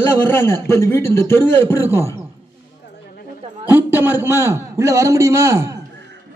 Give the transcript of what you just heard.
எல்லாம் வர்றாங்க. இப்ப இந்த வீட்டு இந்த தெருவே எப்படி இருக்கும்? கூட்டமா இருக்குமா? உள்ள வர முடியுமா?